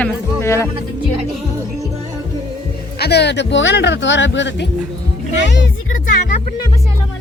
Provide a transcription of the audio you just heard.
ಅದು ಬೋಗನ ತೋರ ಬೀಳ್ತೈತಿ. इकडे जागा पण नाही बसायला.